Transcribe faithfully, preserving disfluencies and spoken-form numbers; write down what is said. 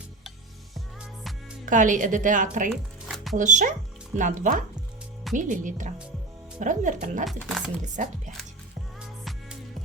Калій Е Д Т А три лише на два мілілітра. Розмір тринадцять на сімдесят п'ять.